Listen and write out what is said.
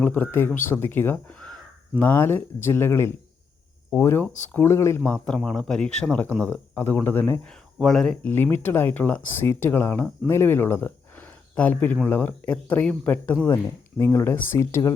നിങ്ങൾ പ്രത്യേകം ശ്രദ്ധിക്കുക, 4 ജില്ലകളിൽ ഓരോ സ്കൂളുകളിൽ മാത്രമാണ് പരീക്ഷ നടക്കുന്നത്. അതുകൊണ്ട് തന്നെ വളരെ ലിമിറ്റഡ് ആയിട്ടുള്ള സീറ്റുകളാണ് നിലവിലുള്ളത്. താല്പര്യമുള്ളവർ എത്രയും പെട്ടെന്ന് തന്നെ നിങ്ങളുടെ സീറ്റുകൾ.